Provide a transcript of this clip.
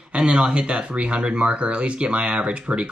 And then I'll hit that 300 marker, at least get my average pretty